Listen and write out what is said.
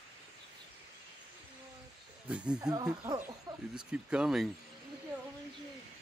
You just keep coming. Look at over here.